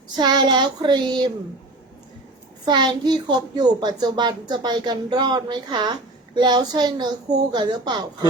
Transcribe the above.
แชร์แล้วครีม แฟนที่คบอยู่ปัจจุบันจะไปกันรอดไหมคะ แล้วใช่เนื้อคู่กันหรือเปล่าคะ